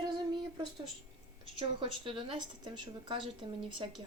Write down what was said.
Розумію просто, що ви хочете донести тим, що ви кажете мені всякі.